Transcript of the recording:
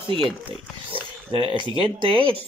Siguiente. El siguiente es.